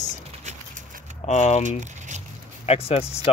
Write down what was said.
Excess stuff.